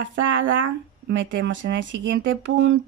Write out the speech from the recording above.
Lazada, metemos en el siguiente punto.